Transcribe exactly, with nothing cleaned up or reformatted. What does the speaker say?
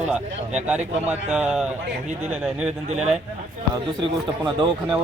या कार्यक्रमात अ, हे दिलेलं आहे, निवेदन दिलेलं आहे. अ, दुसरी गोष्ट, पुन्हा दवाखान्यावर.